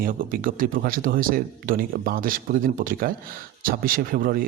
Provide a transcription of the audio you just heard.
নিয়োগ বিজ্ঞপ্তি প্রকাশিত হয়েছে দৈনিক বাংলাদেশ প্রতিদিন পত্রিকায় 26শে ফেব্রুয়ারি।